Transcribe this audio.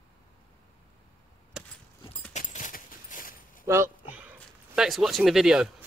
Well, thanks for watching the video.